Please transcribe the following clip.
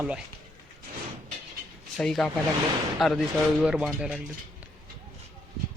चालू आहे. सई कापायला लागले, अर्धी सळीवर बांधायला लागले.